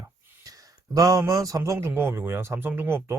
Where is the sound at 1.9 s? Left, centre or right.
Right.